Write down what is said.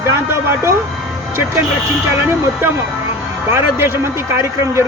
దాంతోపాటు చెట్లను రక్షించాలని మొత్తం భారతదేశం అంతా ఈ కార్యక్రమం జరుగుతుంది.